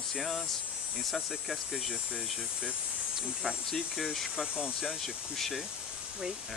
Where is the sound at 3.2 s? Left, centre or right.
Centre.